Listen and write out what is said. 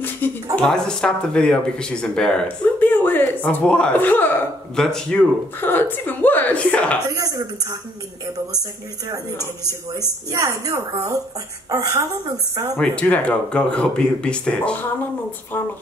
Liza stopped the video because she's embarrassed. I'm embarrassed. Of what? Of her. That's you. It's even worse. Yeah. Have you guys ever been talking and getting air bubbles stuck in your throat and then it changes your voice? Yeah, I know, right? Wait, do that. Go, go, go. Be Stitch.